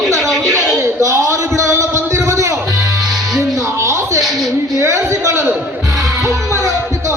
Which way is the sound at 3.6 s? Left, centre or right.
Right.